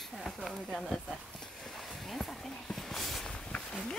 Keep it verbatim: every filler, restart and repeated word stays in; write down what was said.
Yeah, that's what we're down there. Give me a second.